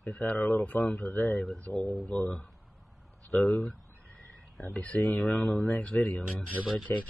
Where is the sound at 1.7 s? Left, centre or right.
Left.